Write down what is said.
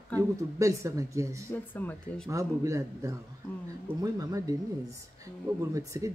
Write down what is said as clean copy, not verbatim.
Yo kutu belle sa maquillage. Belle sa maquillage. Mama Bobila dawa. Omoi mama Denise. Oyo boloma Tshisekedi.